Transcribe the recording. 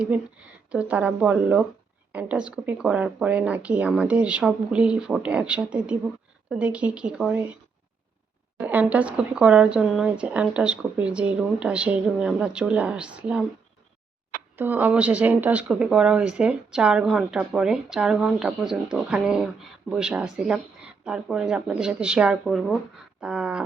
দিবেন। তো তারা বলল এন্ডোস্কোপি করার পরে নাকি আমাদের সবগুলি রিপোর্ট একসাথে দিব। তো দেখি কি করে। এন্ডোস্কোপি করার জন্য এই যে এন্ডোস্কোপির যে রুমটা, সেই রুমে আমরা চলে আসলাম। তো অবশেষে এন্ডোস্কোপি করা হয়েছে 4 ঘন্টা পরে। 4 ঘন্টা পর্যন্ত ওখানে বসে আসছিলাম। তারপরে যে আপনাদের সাথে শেয়ার করব তা।